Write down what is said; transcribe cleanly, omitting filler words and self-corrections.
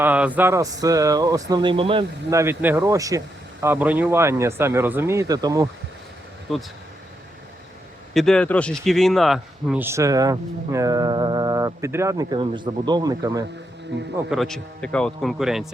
Зараз основний момент навіть не гроші, а бронювання, самі розумієте, тому тут іде трошечки війна між підрядниками, між забудовниками. Ну, коротше, така от конкуренція.